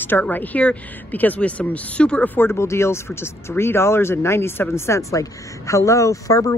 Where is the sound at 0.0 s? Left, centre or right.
Centre.